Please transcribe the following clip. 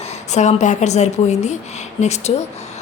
సగం ప్యాకెట్ సరిపోయింది. నెక్స్ట్.